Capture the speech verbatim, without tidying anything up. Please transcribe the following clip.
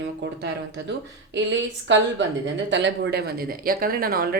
ನಿಮಗೆ ಕೊಡ್ತಾ ಇರುವಂಥದ್ದು. ಇಲ್ಲಿ ಸ್ಕಲ್ ಬಂದಿದೆ, ಅಂದರೆ ತಲೆಬುರುಡೆ ಬಂದಿದೆ. ಯಾಕಂದರೆ ನಾನು ಆಲ್ರೆಡಿ.